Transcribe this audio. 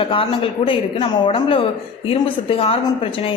காரணங்கள் கூட இருக்குது. நம்ம உடம்புல இரும்பு சத்து, ஹார்மோன் பிரச்சனை.